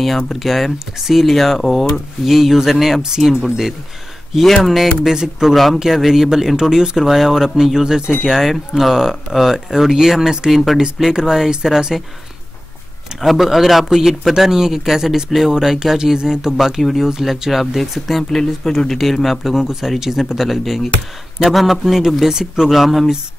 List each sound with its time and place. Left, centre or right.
0.3 s speech: centre
2.2 s speech: centre
4.4 s speech: centre
5.1 s speech: centre
5.5 s speech: centre
13.2 s speech: centre; by 16.5 s right
16.5 s speech: centre
18.3 s speech: centre
19.2 s speech: centre
22.3 s speech: centre
22.7 s speech: centre